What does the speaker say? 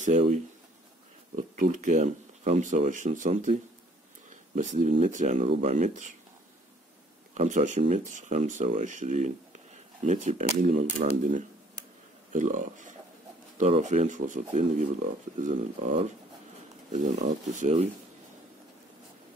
يساوي الطول كام؟ 25 سنتي، بس دي بالمتر يعني ربع متر، 25 متر، 25 متر. يبقى مين اللي مجهول عندنا؟ ال R. طرفين في وسطين نجيب ال R. إذا R تساوي.